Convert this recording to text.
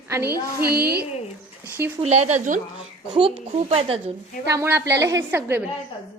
आणि ही ही फुलं आहेत अजून, खूप खूप आहेत अजून, त्यामुळे आपल्याला हे सगळे.